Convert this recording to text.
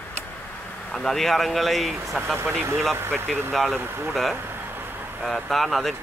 அந்த அதிகாரங்களை சட்டப்படி மீளப் பெற்றிருந்தாலும் கூட தான் அதற்கு.